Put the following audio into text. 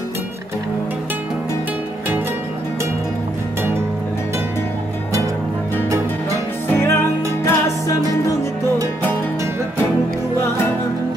Nang silang ka sa mundong ito, nagtutuwa.